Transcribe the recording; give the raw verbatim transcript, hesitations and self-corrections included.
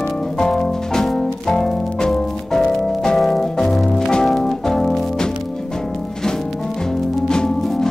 (no speech)